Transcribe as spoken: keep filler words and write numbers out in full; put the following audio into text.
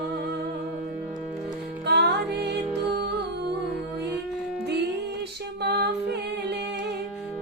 কারে তুই দিস মা ফেলে।